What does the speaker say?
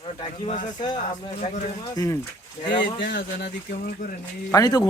টাকি মাছ আছে, আপনার টাকি মাছ। পানি তো।